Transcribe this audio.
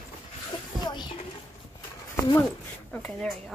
Move. Okay, there we go.